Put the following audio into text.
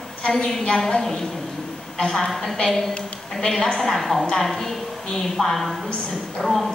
ฉันยืนยันว่าอย่างนี้อย่างนี้นะคะมันเป็นลักษณะของการที่มีความรู้สึกร่วม